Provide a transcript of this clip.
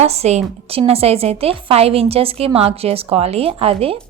Same చిన్న size అయితే 5 ఇంచెస్కి మార్క్ చేసుకోవాలి. అదే